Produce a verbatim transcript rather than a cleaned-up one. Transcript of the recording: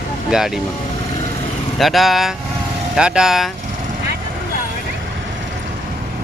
ગાડીમાં. ટાટા ટાટા.